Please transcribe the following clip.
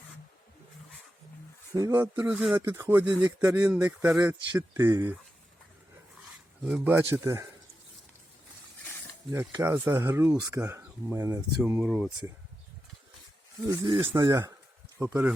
І от, друзі, на підході нектарин Нектарет 4. Ви бачите, яка загрузка в мене в цьому році. Ну, звісно, я поперек.